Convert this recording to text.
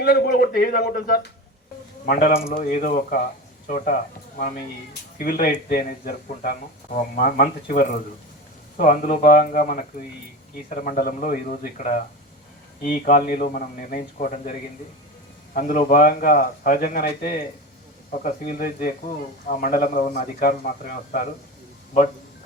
ఇళ్ళను కూలగొడితే ఏ విధంగా ఉంటుంది సార్? మండలంలో ఏదో ఒక చోట మనం ఈ civil rights day అనేది జరుపుకుంటాము మంత్ చివరి రోజు. సో అందులో భాగంగా మనకు ఈ కీసర మండలంలో ఈరోజు ఇక్కడ ఈ కాలనీలో మనం నిర్ణయించుకోవడం జరిగింది. అందులో భాగంగా సహజంగానైతే ఒక సివిల్ రైట్స్ డేకు ఆ మండలంలో ఉన్న అధికారులు మాత్రమే వస్తారు. బట్